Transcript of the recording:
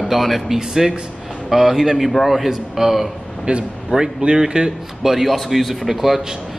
Don FB6. He let me borrow his brake bleeder kit, but he also could use it for the clutch.